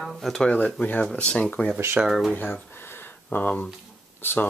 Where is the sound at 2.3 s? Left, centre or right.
Left.